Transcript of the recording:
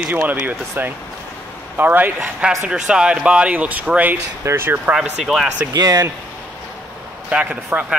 You want to be with this thing. All right, passenger side body looks great. There's your privacy glass again. Back of the front.